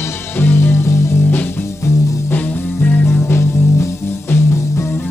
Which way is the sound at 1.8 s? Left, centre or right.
Left.